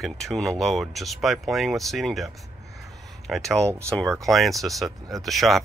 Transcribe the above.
Can tune a load just by playing with seating depth. I tell some of our clients this at the shop.